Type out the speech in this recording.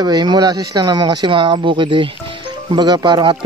Eh, molasses lang naman kasi mga kabukid eh. Kumbaga parang.